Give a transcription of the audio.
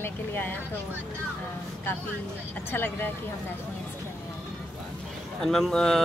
के लिए आए हैं तो काफ़ी अच्छा लग रहा है कि हम नेशनल्स खेलने आए हैं। And ma'am.